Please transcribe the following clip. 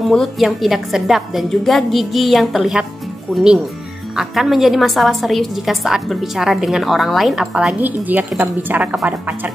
Mulut yang tidak sedap dan juga gigi yang terlihat kuning akan menjadi masalah serius jika saat berbicara dengan orang lain, apalagi jika kita berbicara kepada pacar.